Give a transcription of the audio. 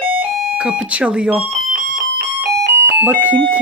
Kapı çalıyor. Bakayım.